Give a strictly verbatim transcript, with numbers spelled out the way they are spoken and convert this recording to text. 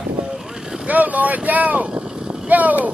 Go, Lori, go! Go!